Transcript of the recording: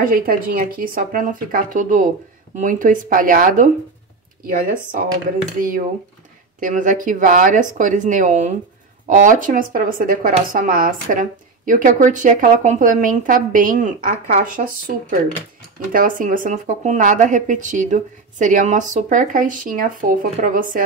Ajeitadinha aqui só pra não ficar tudo muito espalhado. E olha só, Brasil. Temos aqui várias cores neon, ótimas para você decorar sua máscara. E o que eu curti é que ela complementa bem a caixa super. Então, assim, você não ficou com nada repetido. Seria uma super caixinha fofa para você.